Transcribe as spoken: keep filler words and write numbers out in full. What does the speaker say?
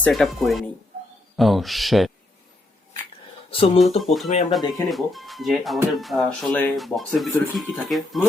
Set up করে নিই। Oh shit. So মূলত প্রথমে আমরা দেখে নেব যে আমাদের আহ, আসলে বক্সের ভিতরে কি কি থাকে। মূলত।